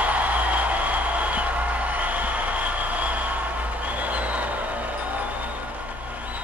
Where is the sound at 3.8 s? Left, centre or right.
Right.